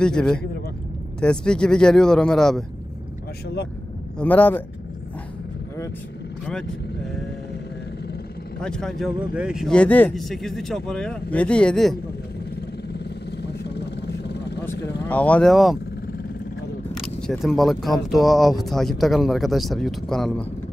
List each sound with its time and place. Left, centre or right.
0.0 s speech: centre
4.2 s speech: centre
8.5 s speech: centre
12.9 s vehicle: left
15.0 s speech: centre
17.0 s speech: centre